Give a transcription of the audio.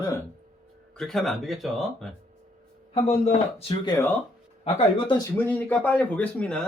그렇게 하면 안 되겠죠. 네. 한 번 더 지울게요. 아까 읽었던 지문이니까 빨리 보겠습니다.